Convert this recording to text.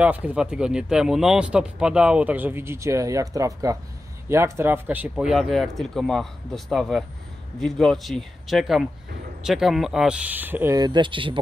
Trawkę 2 tygodnie temu, non stop padało, także widzicie, jak trawka się pojawia, jak tylko ma dostawę wilgoci. Czekam, aż deszcze się